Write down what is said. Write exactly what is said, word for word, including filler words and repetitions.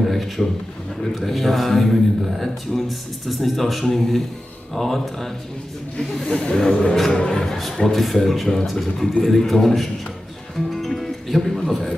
Reicht schon. Alle drei Charts Ja, nehmen in der iTunes, ist das nicht auch schon irgendwie out, iTunes? Ja, oder, oder Spotify-Charts, also die, die elektronischen Charts. Ich habe immer noch.